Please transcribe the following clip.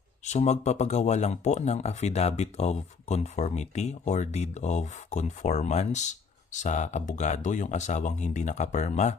So magpapagawa lang po ng affidavit of conformity or deed of conformance sa abogado yung asawang hindi nakapirma.